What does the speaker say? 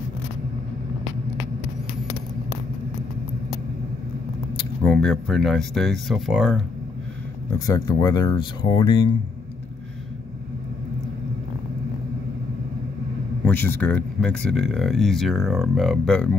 Going to be a pretty nice day so far. Looks like the weather's holding, which is good. Makes it easier or